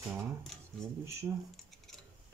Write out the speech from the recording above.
Все, следующее.